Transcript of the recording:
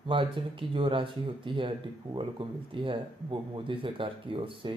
महाजन की जो राशि होती है डिपो वालों को मिलती है, वो मोदी सरकार की ओर से।